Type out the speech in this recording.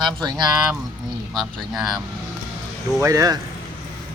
ความสวยงามนี่ความสวยงาม ดูไว้เด้อ